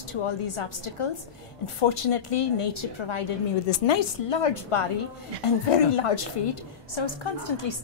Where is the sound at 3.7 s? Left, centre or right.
Left.